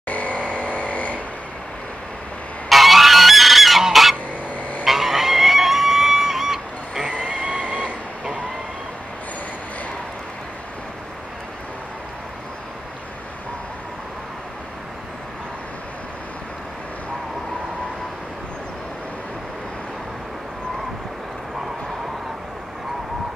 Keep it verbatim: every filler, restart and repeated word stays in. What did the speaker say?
(no speech)